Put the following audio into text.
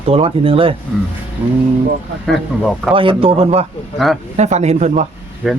ตัวรางวัลที่หนึ่งเลย อืม บอก พอเห็นตัวเพิ่นบ่ ฮะ ในฝันเห็นเพิ่นบ่ เห็น